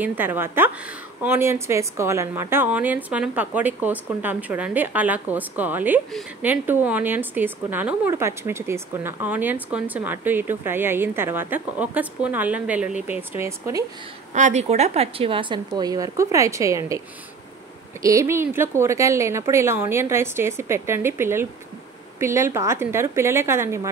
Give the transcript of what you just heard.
తర్వాత ఆనియన్స్ వేసుకోవాలన్నమాట. ఆనియన్స్ మనం పకోడీ కోసుకుంటాం చూడండి, అలా కోసుకోవాలి. నేను 2 ఆనియన్స్ తీసుకున్నాను, 3 పచ్చిమిర్చి తీసుకున్నా. ఆనియన్స్ కొంచెం అటు ఇటు ఫ్రై అయిన తర్వాత ఒక స్పూన్ అల్లం వెల్లుల్లి పేస్ట్ వేసుకుని అది కూడా పచ్చి వాసన పోయే వరకు ఫ్రై చేయండి. ఏమీ ఇంట్లో కూరగాయలు లేనప్పుడు ఇలా ఆనియన్ రైస్ చేసి పెట్టండి, పిల్లలు బాగా తింటారు. పిల్లలే కాదండి,